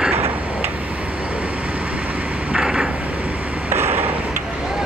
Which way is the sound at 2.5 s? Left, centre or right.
Centre.